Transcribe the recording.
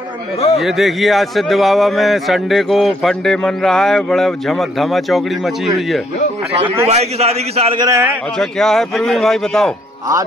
ये देखिए आज सिद्ध बाबा में संडे को फंडे मन रहा है, बड़ा धमा चौकड़ी मची हुई है। भाई की शादी की सालगिरह है। अच्छा क्या है प्रवीण भाई बताओ। आज।